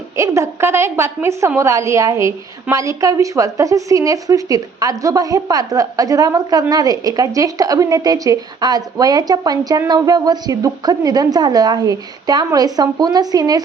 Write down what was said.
एक धक्कादायक बातमी समोर आली आहे. मालिका विश्वात तसेच सिनेसृष्टीत आजोबा हे पात्र अजरामर करणारे एका ज्येष्ठ अभिनेत्याचे आज वयाच्या 95व्या वर्षी दुःखद निधन झालं आहे. त्यामुळे संपूर्ण सिने.